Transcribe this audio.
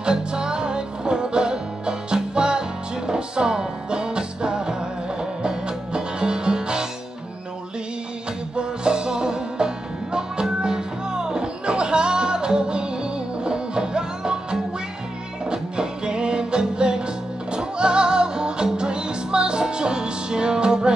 The time for bird to fly to solve the sky. No liver song, no no Halloween, Halloween. No game and thanks to all the Christmas trees you bring.